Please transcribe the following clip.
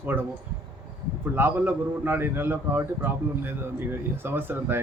ఇప్పుడు లాభంలో గురువు ఉన్నాడు ఈ నెలలో కాబట్టి ప్రాబ్లం లేదు మీకు ఈ సంవత్సరం అంతా.